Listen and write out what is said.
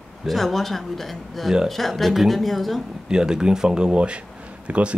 So I wash with the should I apply Neoderm here also? Yeah, the green fungal wash, because